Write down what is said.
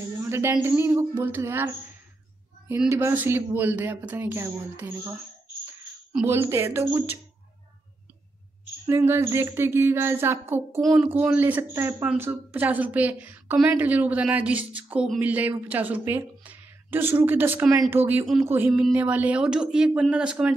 मतलब डेंट नहीं इनको बोलते थे यार, हिंदी भाषा स्लिप बोलते हैं, पता नहीं क्या बोलते हैं इनको, बोलते हैं तो कुछ। लेकिन गाइस देखते कि गाइस आपको कौन कौन ले सकता है 550 रुपये। कमेंट में जरूर बताना जिसको मिल जाए वो 50 रुपये। जो शुरू के 10 कमेंट होगी उनको ही मिलने वाले हैं, और जो एक बंदा 10 कमेंट।